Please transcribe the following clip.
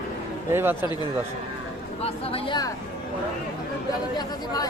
এই বাচ্চাটি কিন্তু দর্শক। বাচ্চা ভাইয়া।